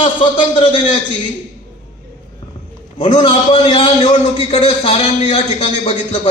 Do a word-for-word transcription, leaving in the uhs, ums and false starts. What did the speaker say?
स्वातंत्र्य देण्याची. म्हणून आपण या निवडणुकीकडे साऱ्यांनी या ठिकाणी बघितलं पाहिजे.